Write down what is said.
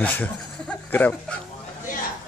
Grab.